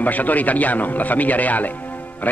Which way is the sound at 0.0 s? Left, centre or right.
Left.